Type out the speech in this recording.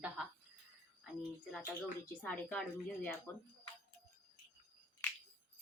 10. आणि चला, आता गौरीची साडी काढून घेऊया आपण.